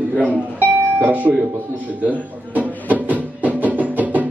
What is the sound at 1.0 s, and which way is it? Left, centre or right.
Speech, right.